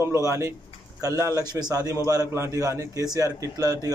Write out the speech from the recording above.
కానీ, కళ్యాణ లక్ష్మి షాదీ ముబారక్ లాంటివి కానీ, కేసీఆర్ కిట్ లాంటివి.